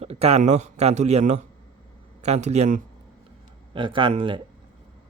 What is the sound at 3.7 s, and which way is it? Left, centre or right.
Speech, right.